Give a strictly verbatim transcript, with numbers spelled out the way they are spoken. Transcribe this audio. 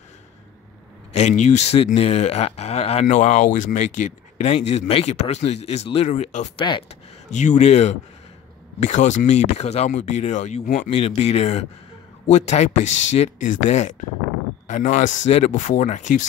And you sitting there, I, I, I know I always make it, it ain't just make it personal, it's literally a fact. You there because of me, because I'm gonna be there, or you want me to be there. What type of shit is that? I know I said it before and I keep